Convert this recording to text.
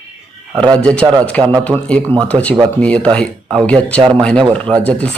राज्याच्या राजकारणातून एक महत्त्वाची बातमी येत आहे. अवघ्या 4 महिन्यावर राज्यातील.